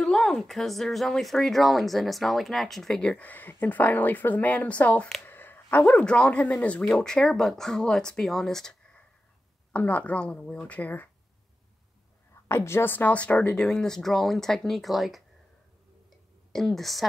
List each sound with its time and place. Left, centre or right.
0.0 s speech: centre
3.3 s a woman's voice: left; by 9.0 s centre
9.7 s a woman's voice: centre
12.4 s speech: left; by 15.2 s centre
16.1 s a sound: centre